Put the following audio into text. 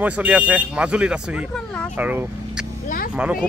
চলি আছে, মাজুলীত আছোহি আৰু মানুহ খুব।